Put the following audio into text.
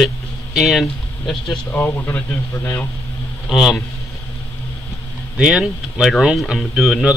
And that's just all we're going to do for now. Then later on, I'm going to do another.